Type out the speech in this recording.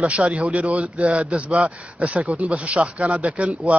لە شاری هەولێرەوە دەست بە سەرکەوتن بەسەر شاخەکانە دەکەن و.